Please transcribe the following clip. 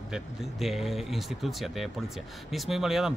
Gde je institucija, gde je policija? Mi smo imali jedan